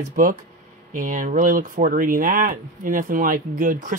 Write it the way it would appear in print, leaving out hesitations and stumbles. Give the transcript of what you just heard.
Book, and really looking forward to reading that. And nothing like good Christmas.